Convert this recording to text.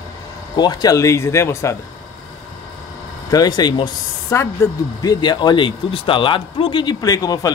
Corte a laser, né, moçada? Então é isso aí, moçada do BDA. Olha aí, tudo instalado. Plug and play, como eu falei.